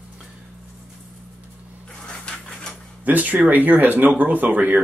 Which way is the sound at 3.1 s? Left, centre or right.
Right.